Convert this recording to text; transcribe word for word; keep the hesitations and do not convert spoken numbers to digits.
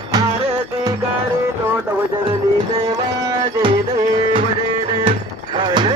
आरती करीतो तव चरणी देवा, जय देव जय देव.